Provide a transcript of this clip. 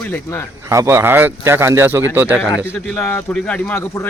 बैल आहेत ना. हा त्या खांदे असो की तो त्या खांदे असो. अटीतटीला थोडी गाडी मागं पुढे.